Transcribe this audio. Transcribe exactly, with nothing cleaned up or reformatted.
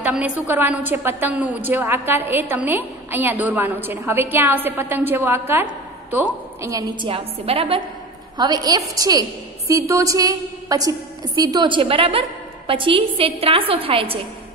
તમને શું કરવાનું છે? પતંગનું જે આકાર એ તમને અહીંયા દોરવાનો છે. હવે ક્યાં આવશે પતંગ જેવો આકાર? તો અહીંયા નીચે આવશે, બરાબર? હવે એફ છે, સીધો છે, પછી સીધો છે, બરાબર? પછી સે ત્રાસો થાય છે.